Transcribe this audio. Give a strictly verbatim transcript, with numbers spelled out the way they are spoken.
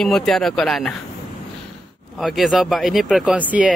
Mutiara Kok Lanah. Okey sahabat, ini perkongsian.